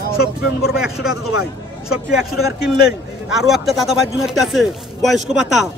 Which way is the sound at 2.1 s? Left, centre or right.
Centre.